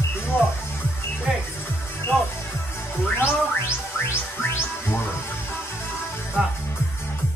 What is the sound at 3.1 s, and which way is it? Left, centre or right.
Music, left.